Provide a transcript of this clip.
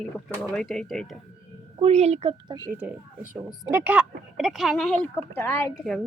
Helicopter বলো, এটা এটা এটা। কোন হেলিকপ্টার? এটাই, এই সবুজটা। এটা খেলনা হেলিকপ্টার। আর খেলনা।